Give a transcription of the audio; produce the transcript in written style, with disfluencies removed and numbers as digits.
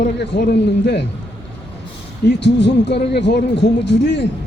걸었는데 이 두 손가락에 걸은 고무줄이.